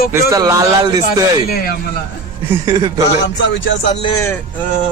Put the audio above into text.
नुसतं लाल लाल दिसतंय. आम्हाला. आमचा विचार चालले.